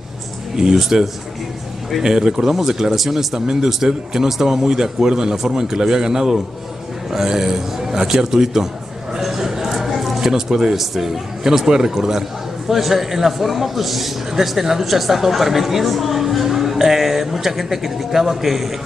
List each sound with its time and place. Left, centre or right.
0.7 s a man's voice: centre
2.0 s a man's voice: right
9.2 s a sound: centre
10.8 s a man's voice: centre